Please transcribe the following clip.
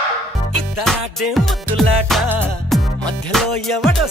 ఇద్దరాడే ముద్దులాట మధ్యలో ఎవడో.